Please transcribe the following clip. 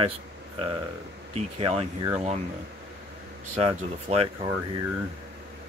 Nice decaling here along the sides of the flat car here.